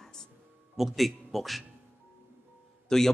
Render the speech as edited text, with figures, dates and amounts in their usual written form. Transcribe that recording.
मुक्ति, मोक्ष। तो ये।